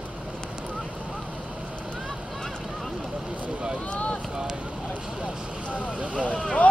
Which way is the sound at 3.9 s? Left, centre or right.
Left.